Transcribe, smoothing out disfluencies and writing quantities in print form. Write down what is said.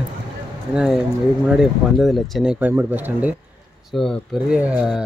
ஏன்னா இதுக்கு முன்னாடி வந்ததில்லை Chennai Koyambedu bus stand. So பெரிய.